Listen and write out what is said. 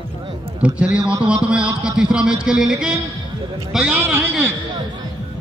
तो चलिए बातों बातों में आज का तीसरा मैच के लिए, लेकिन तैयार रहेंगे।